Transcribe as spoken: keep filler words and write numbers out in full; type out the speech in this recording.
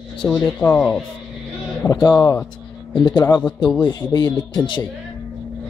سوي الايقاف، حركات. عندك العرض التوضيح يبين لك كل شيء.